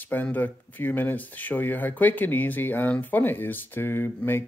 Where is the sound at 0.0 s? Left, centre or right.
Left.